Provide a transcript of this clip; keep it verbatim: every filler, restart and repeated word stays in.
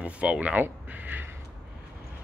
Phone out.